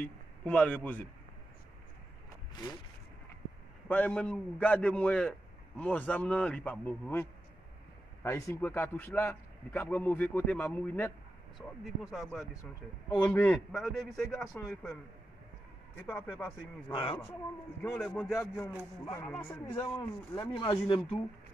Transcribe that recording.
Pou m al repoze m. Paske mwen m gade m wè mò zam nan li pa bon pou mwen. Paske si m pran katouch la, li ka pran move kote, m a mouri nèt. Sa w ap di konsa Bradis monchè? Oh enben. Ba yo depi se gason wi frè m. E pa pè pase mizè papa. Gen yon lè Bondye ap di yon mo pou ou kanmenm. M pa ka pase mizè mwen. Lè m imajine m tou.